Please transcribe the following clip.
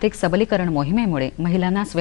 सबलीकरण मोहिमेमुळे महिलांना.